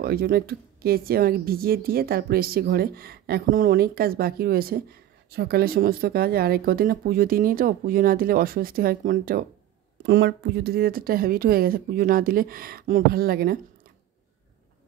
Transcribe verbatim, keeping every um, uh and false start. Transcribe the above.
ওই জন্য একটু কেচে আমাকে ভিজিয়ে দিয়ে তারপরে এসেছি ঘরে। এখন আমার অনেক কাজ বাকি রয়েছে, সকালে সমস্ত কাজ। আর এক কদিন না পুজো দিইনি তো, পুজো না দিলে অস্বস্তি হয় মনটা। আমার পুজো দিতে দিতে একটা হ্যাবিট হয়ে গেছে, পুজো না দিলে আমার ভালো লাগে না।